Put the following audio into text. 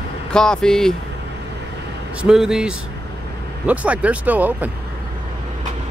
Coffee, smoothies. Looks like they're still open.